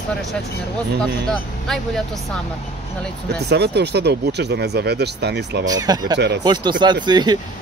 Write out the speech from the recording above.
Stvara još veću nervozu, tako da najbolje ja to sama na licu mesta. Te savjetovao šta da obučeš da ne zavedeš Stanislava opet večeras? Pošto sad si.